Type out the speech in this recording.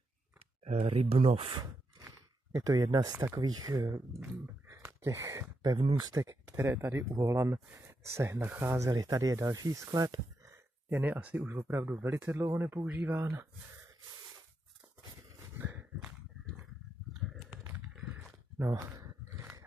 Rybnov. Je to jedna z takových těch pevnůstek, které tady u Holan se nacházely. Tady je další sklep, ten je asi už opravdu velice dlouho nepoužíván. No.